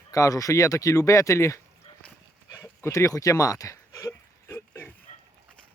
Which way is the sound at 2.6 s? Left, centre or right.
Left.